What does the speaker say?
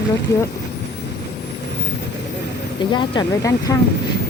รถเยอะ แต่ย่าจอดไว้ด้านข้าง